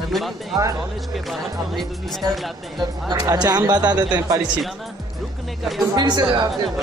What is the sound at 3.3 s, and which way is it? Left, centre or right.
Speech, right.